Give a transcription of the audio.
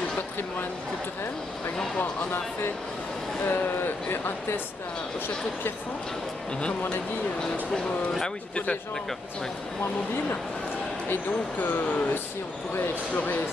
Du patrimoine culturel. Par exemple, on a fait un test au château de Pierrefonds, comme on a dit, pour Ah oui, c'était ça, les gens qui sont moins mobiles. Et donc, si on pourrait explorer